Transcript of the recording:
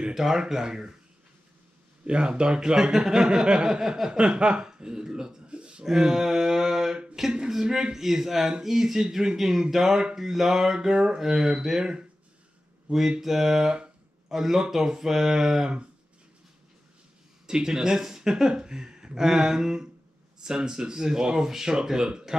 Dark lager. Ja, dark lager. Kittelsbrygg is an easy drinking dark lager beer with a lot of thickness, thickness and senses of chocolate.